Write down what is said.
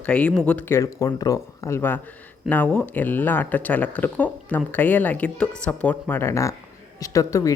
ಕೈ ಮುಗಿದು ಕೇಳಿಕೊಂಡ್ರು ಅಲ್ವಾ. ನಾವು ಎಲ್ಲ ಆಟೋ ಚಾಲಕರಿಗೂ ನಮ್ಮ ಕೈಯಲ್ಲಾಗಿದ್ದು ಸಪೋರ್ಟ್ ಮಾಡೋಣ. ಇಷ್ಟೊತ್ತು.